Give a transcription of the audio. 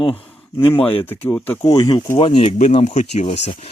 Немає такого гілкування, як би нам хотілося.